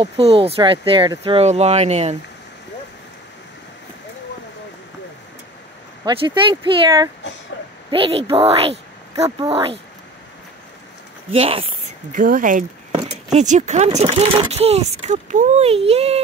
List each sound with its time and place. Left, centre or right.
0.0 s speech: right
6.0 s speech: right
11.3 s speech: right
12.1 s speech: right